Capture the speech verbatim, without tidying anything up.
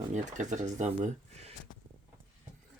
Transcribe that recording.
Mietka zaraz damy.